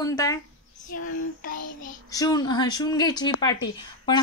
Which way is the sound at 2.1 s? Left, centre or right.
Centre.